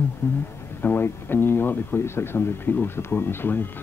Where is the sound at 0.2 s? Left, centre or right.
Left.